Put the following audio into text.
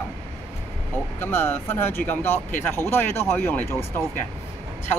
好，咁啊分享住咁多，其實好多嘢都可以用嚟做 stove 嘅。抽。